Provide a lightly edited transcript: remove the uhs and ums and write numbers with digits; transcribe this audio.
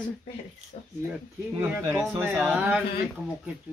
Y aquí mira cómo me arde, como que.